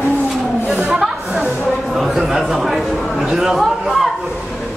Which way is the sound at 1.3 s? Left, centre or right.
Right.